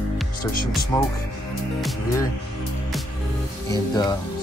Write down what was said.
Start shooting smoke here. And